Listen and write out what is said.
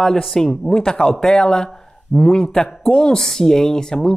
Assim, muita cautela, muita consciência,